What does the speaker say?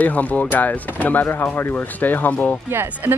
Stay humble, guys. No matter how hard you work, stay humble. Yes, and